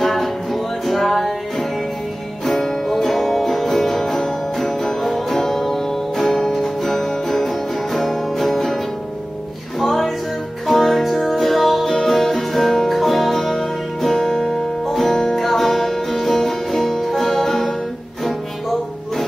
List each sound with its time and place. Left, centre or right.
0.0 s music: centre
9.8 s music: centre